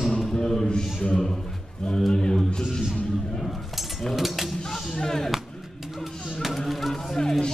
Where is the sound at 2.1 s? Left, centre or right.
Left.